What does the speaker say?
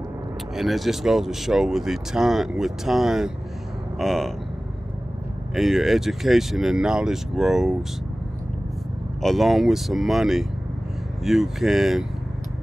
And it just goes to show with time, and your education and knowledge grows, along with some money, you can